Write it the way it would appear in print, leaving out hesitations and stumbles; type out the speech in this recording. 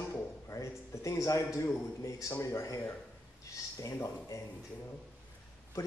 Right? The things I do would make some of your hair stand on end, you know? But